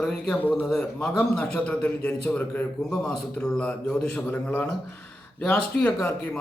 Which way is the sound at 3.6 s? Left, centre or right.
Centre.